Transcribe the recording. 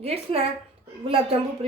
ગીટ્સના gulab jamun.